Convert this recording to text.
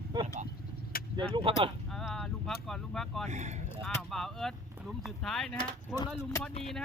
เดี๋ยวลุงพักก่อน ลุงพักก่อนลุงพักก่อนอ้าวบ่าวเอิร์ธหลุมสุดท้ายนะฮะคนละหลุมพอดีนะฮะ